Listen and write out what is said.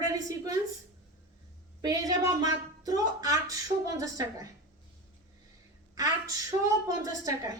Sequence পেয়ে যাবা মাত্র 850 টাকায়, 850 টাকায়।